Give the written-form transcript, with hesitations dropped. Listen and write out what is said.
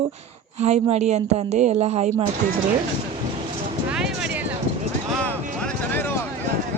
Hi ಮಾಡಿ ಅಂತ ಅಂದೆ, ಎಲ್ಲ ಹಾಯ್ ಮಾಡ್ತಿದ್ರು.